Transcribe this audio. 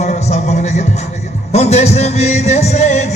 साहब मंगने गीत। देशे विदेशे।